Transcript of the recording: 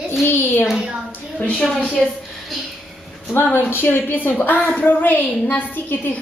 І про що ми ще з вами вчили пісеньку? А, про rain. Настільки тих.